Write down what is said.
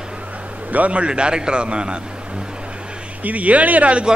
கவர்மெண்ட்ல டைரக்டராக இருந்தேன் நான். இது ஏழியர் அதுக்கு.